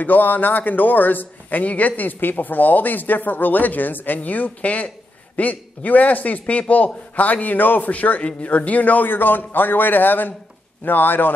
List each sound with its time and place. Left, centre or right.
0.0 s a man's voice: left